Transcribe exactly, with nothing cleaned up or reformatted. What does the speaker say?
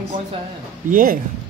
कौन सा है ये?